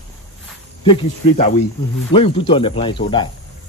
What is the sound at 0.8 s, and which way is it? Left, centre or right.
Speech, centre.